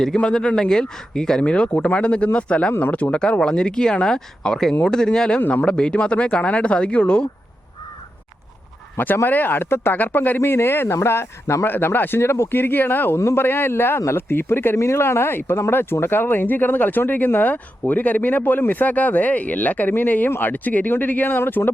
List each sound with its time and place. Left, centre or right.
0.2 s speech: centre
5.4 s speech: left
5.6 s speech: centre
9.2 s speech: left
10.0 s speech: left
11.7 s speech: left
12.2 s speech: left
14.8 s speech: left